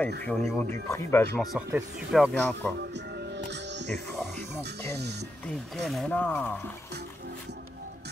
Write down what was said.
Et puis au niveau du prix, bah, je m'en sortais super bien, quoi. Et franchement, quelle dégaine elle a!